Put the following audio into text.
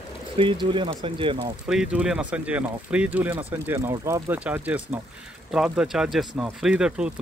Free Julian Assange now, free Julian Assange now, free Julian Assange now, drop the charges now, drop the charges now, free the truth.